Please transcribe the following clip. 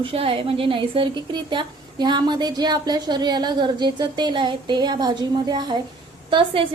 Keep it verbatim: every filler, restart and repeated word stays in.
आहे, म्हणजे नैसर्गिकरित्या ह्यामध्ये जे आपल्या शरीराला गरजेचं तेल आहे ते या भाजीमध्ये आहे. तसेच.